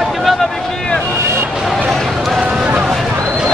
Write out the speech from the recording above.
الكمامة بجنيه.